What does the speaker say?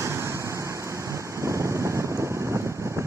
(no speech)